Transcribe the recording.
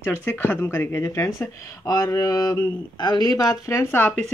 जड़ से ख़त्म करेगा जी फ्रेंड्स। और अगली बात फ्रेंड्स, आप इसे